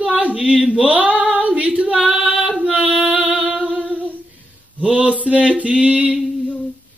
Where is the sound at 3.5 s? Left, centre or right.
Right.